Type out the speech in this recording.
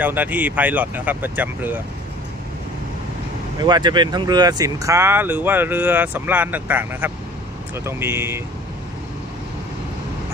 จ้าหน้าที่ pilot นะครับ ประจำเรือ ไม่ว่าจะเป็นทั้งเรือสินค้าหรือว่าเรือสำราญต่างๆนะครับ ก็ต้องมี